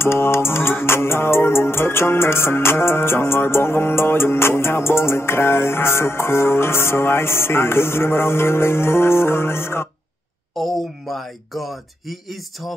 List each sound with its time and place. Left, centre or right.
0.0 s music: left
10.5 s speech: centre